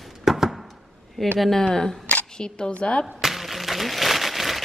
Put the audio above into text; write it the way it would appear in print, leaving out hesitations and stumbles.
You're gonna heat those up.